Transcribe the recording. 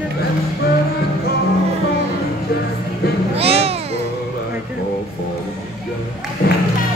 That's what I call Ballroom Jack. That's what I call Ballroom Jack.